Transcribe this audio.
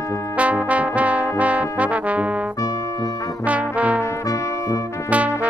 (no speech)